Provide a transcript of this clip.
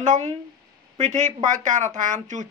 ក្នុងពិធីបើកការដ្ឋានជួស